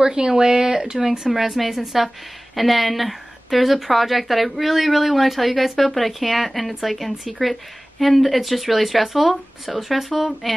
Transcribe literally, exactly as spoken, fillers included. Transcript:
Working away, doing some resumes and stuff, and then there's a project that I really, really want to tell you guys about, but I can't, and it's like in secret, and it's just really stressful, so stressful. And